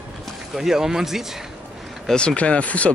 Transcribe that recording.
Guck mal hier, aber man sieht, da ist so ein kleiner Fußball.